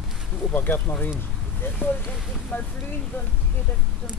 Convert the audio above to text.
Du Obergärtnerin. Das soll endlich mal blühen, sonst geht das, sonst.